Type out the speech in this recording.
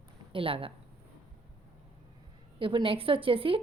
ఇలాగా. ఇప్పుడు నెక్స్ట్ వచ్చేసి